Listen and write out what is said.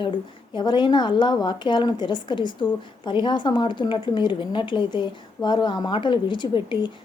ఎవరైనా అల్లాహ్ వాక్యాలను తిరస్కరిస్తూ పరిహాసమాడుతున్నట్లు మీరు విన్నట్లయితే వారు ఆ మాటలు విడిచిపెట్టి.